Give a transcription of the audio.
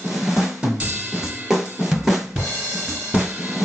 (no speech)